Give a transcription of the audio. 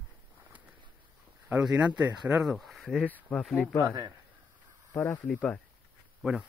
Alucinante, Gerardo. Es para flipar. Para flipar. Bueno,